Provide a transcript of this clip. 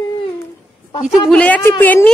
কিছু ভুলে যাচ্ছি, পেন নিয়ে।